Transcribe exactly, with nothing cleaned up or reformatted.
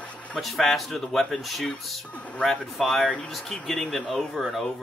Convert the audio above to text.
Much faster the weapon shoots, rapid fire, and you just keep getting them over and over.